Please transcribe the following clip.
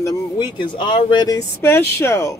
The week is already special.